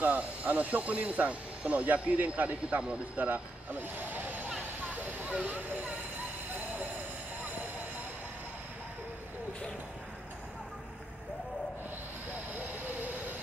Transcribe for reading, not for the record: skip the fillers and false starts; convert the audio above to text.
職人さん、この焼きレンガできたものですから。